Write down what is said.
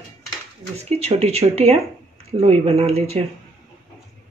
इसकी छोटी छोटी आप लोई बना लीजिए।